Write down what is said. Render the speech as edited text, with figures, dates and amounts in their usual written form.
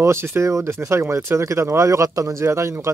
姿勢をですね、最後まで貫けたのは良かったのじゃないのか。